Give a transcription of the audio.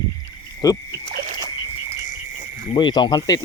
ฮึบ บุยสองคันติด